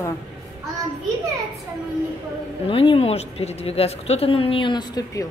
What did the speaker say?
Она двигается, но не ползет. Но не может передвигаться. Кто-то на нее наступил.